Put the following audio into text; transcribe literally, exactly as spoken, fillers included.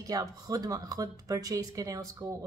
कि आप खुद खुद परचेज करें उसको।